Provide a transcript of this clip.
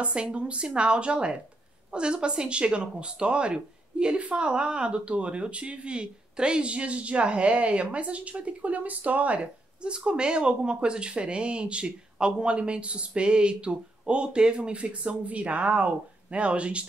Sendo um sinal de alerta. Às vezes o paciente chega no consultório e ele fala: ah, doutora, eu tive 3 dias de diarreia, mas a gente vai ter que colher uma história. Às vezes comeu alguma coisa diferente, algum alimento suspeito, ou teve uma infecção viral, né? A gente